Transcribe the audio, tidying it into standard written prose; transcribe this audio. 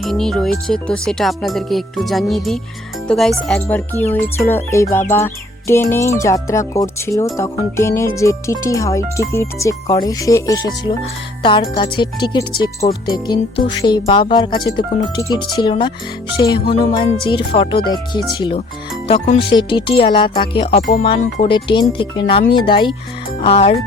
কাহিনী রয়েছে, তো সেটা আপনাদেরকে একটু জানিয়ে দিই। তো গাইস, একবার কি হয়েছিল, এই বাবা ট্রেনে যাত্রা করছিল, তখন ট্রেনের যে টিটি হয়, টিকিট চেক করে, সে এসেছিল তার কাছে টিকিট চেক করতে। কিন্তু সেই বাবার কাছে তো কোনো টিকিট ছিল না, সে হনুমানজির ফটো দেখিয়েছিল। তখন সে টিটিওয়ালা তাকে অপমান করে ট্রেন থেকে নামিয়ে দেয়। আর